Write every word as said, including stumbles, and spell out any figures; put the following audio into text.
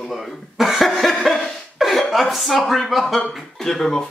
Below. I'm sorry, Mark. Give him a